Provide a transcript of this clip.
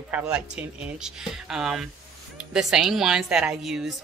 Probably like 10 inch. The same ones that I use.